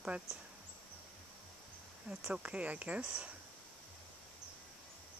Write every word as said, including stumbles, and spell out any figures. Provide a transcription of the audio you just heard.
But that's okay, I guess.